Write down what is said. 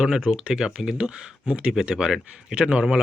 ধরনের রোগ থেকে আপনি কিন্তু মুক্তি পেতে পারেন। এটা নর্মাল।